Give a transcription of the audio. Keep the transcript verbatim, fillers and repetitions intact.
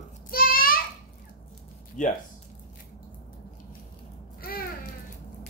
Yes.